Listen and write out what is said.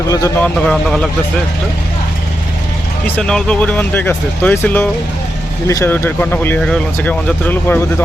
এগুলোর জন্য অন্ধকার অন্ধকার লাগতেছে একটু, পিছনে অল্প পরিমাণ ডেক আছে। তো এই ছিল ইলিশা রুটের কর্ণফুলী 11 লঞ্চে কেমন যাত্রা হলো। পরবর্তীতে।